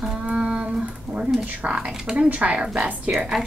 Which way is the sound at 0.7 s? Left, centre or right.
Right.